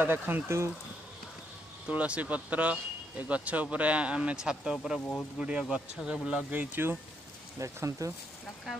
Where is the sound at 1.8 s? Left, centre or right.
Centre.